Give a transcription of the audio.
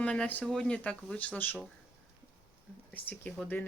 У мене сьогодні так вийшло, що стільки годин.